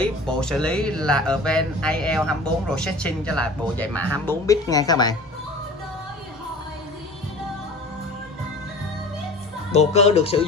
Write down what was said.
Bộ xử lý là Advanced AL24 Processing cho là bộ giải mã 24 bit nha các bạn. Bộ cơ được sử